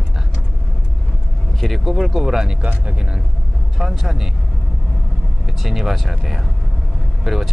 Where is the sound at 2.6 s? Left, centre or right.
Right.